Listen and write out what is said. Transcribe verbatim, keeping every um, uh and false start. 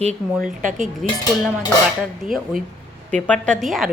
Cake মোল্ডটাকে Greece করলাম আগে butter দিয়ে, ওই পেপারটা দিয়ে আর।